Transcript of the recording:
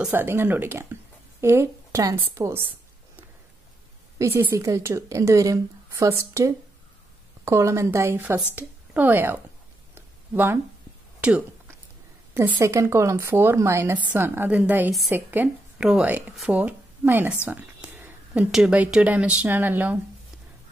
ആദ്യം കണ്ടുപിടിക്കാം. A transpose which is equal to എന്ത് വരും? ഫസ്റ്റ് കോളം എന്തായി? ഫസ്റ്റ് റോ ആവും, 1 2. The second column 4 minus 1, അതെന്തായി? Second row ആയി, 4 മൈനസ് 1. അപ്പം 2 ബൈ 2 ഡയമെൻഷൻ ആണല്ലോ.